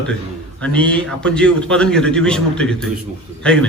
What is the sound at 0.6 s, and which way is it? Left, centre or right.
A man's voice, centre.